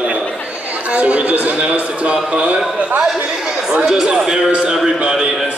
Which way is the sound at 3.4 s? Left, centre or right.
Centre.